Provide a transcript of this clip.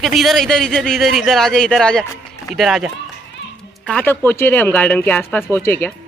इधर इधर इधर इधर इधर आजा, इधर आजा, इधर आजा। कहाँ तक पहुँचे रे हम? गार्डन के आसपास पहुँचे क्या?